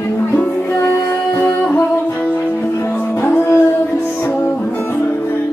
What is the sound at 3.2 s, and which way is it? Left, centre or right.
Music, left.